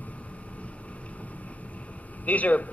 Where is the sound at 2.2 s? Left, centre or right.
Left.